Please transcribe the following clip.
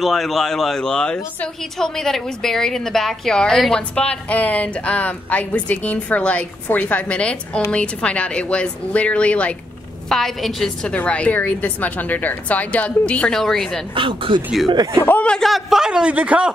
Lie, lie, lie, lies. Well, so he told me that it was buried in the backyard in one spot, and I was digging for like 45 minutes, only to find out it was literally like 5 inches to the right, buried this much under dirt. So I dug deep for no reason. How could you? Oh my God, finally the cone!